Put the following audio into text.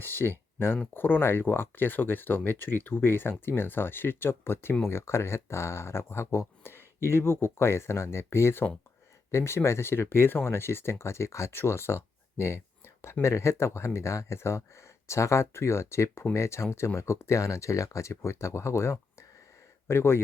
SC는 코로나19 악재 속에서도 매출이 2배 이상 뛰면서 실적 버팀목 역할을 했다라고 하고, 일부 국가에서는 배송, 램시마 SC를 배송하는 시스템까지 갖추어서 판매를 했다고 합니다. 그래서 자가투여 제품의 장점을 극대화하는 전략까지 보였다고 하고요. 그리고